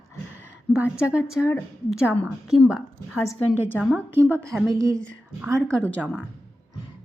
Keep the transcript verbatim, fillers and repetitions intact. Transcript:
বাচ্চা কাচ্চার জামা কিংবা হাজব্যান্ডের জামা কিংবা ফ্যামিলির আর কারো জামা।